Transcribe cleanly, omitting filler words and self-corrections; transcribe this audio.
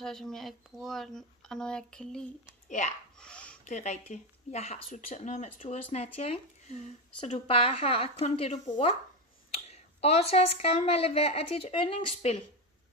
Tøj, som jeg ikke bruger, og noget, jeg ikke kan lide. Ja, det er rigtigt. Jeg har sorteret noget, mens du er hos Nadia, ikke? Så du bare har kun det, du bruger. Og så har jeg skrevet mig, hvad er dit yndlingsspil?